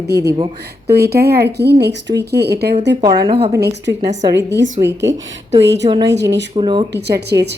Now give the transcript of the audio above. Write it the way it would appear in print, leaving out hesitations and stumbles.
দিয়ে দিব। তো এটাই আর কি, নেক্সট উইকে এটাই ওদের পড়ানো হবে, নেক্সট উইক না, সরি, this উইকে। তো এই জন্য এই জিনিসগুলো টিচার চেয়েছে।